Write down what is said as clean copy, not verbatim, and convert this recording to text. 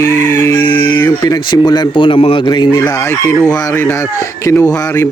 Yung pinagsimulan po ng mga grain nila ay kinuha rin.